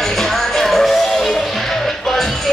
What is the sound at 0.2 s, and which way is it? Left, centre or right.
Music, centre.